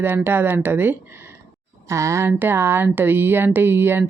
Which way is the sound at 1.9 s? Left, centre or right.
Right.